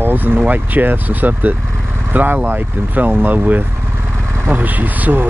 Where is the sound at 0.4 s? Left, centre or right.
Right.